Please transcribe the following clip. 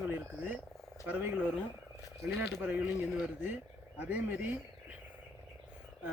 இருக்குது. பறவைகள் வரும், வெளிநாட்டு பறவைகளும் இங்கேருந்து வருது. அதேமாரி.